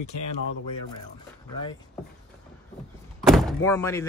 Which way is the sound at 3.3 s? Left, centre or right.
Centre.